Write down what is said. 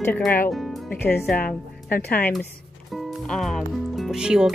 Took her out because sometimes she will.